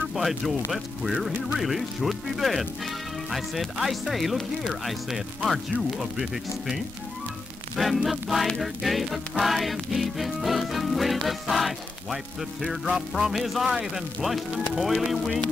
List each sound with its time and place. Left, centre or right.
0.1 s speech: centre
1.2 s music: centre